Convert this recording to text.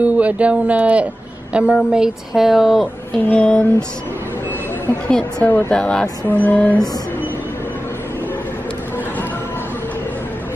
A donut, a mermaid tail, and I can't tell what that last one is.